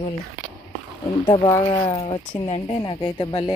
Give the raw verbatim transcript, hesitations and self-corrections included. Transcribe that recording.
ఎంత బాగా వచ్చిందంటే నాకైతే భలే.